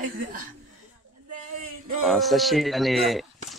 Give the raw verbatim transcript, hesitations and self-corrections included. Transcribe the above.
အာဆက်ရှိကနေ။